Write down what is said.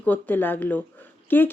করতে লাগলো। কে।